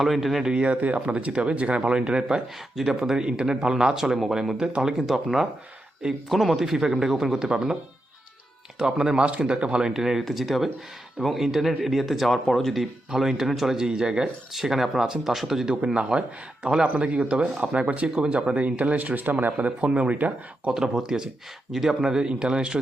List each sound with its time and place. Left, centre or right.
0.0 s speech: centre
0.4 s speech: right
0.7 s speech: right; by 2.4 s centre
2.7 s speech: centre
8.8 s speech: centre
9.9 s speech: centre
14.5 s speech: centre
16.1 s speech: right
20.7 s speech: centre